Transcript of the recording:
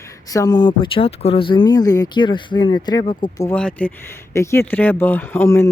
З самого початку розуміли, які рослини треба купувати, які треба оминати.